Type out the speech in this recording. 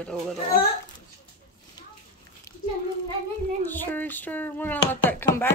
A little stirry stir. We're gonna let that come back.